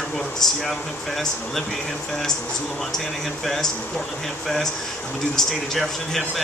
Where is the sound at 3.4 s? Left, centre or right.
Centre.